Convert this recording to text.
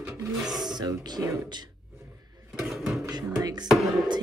It is so cute. She likes little